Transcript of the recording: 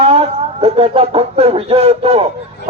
तर त्याचा फक्त विजय होतो.